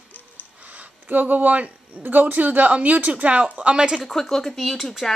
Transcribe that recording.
Go to the YouTube channel. I'm gonna take a quick look at the YouTube channel.